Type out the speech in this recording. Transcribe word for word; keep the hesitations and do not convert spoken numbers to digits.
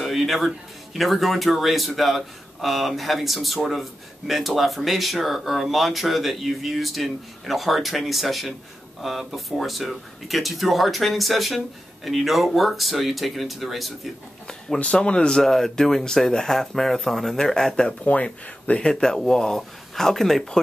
So you never, you never go into a race without um, having some sort of mental affirmation or, or a mantra that you've used in, in a hard training session uh, before. So it gets you through a hard training session, and you know it works, so you take it into the race with you. When someone is uh, doing, say, the half marathon and they're at that point, they hit that wall, how can they push